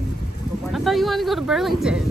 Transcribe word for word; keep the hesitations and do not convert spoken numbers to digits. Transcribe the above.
I thought you wanted to go to Burlington.